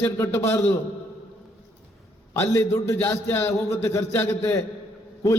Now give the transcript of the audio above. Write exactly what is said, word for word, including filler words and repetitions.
ಕಟ್ಟಬಾರದು. ಅಲ್ಲಿ ದುಡ್ಡು ಜಾಸ್ತಿ ಹೋಗುತ್ತೆ, ಖರ್ಚಾಗುತ್ತೆ. ಕೂಲಿ.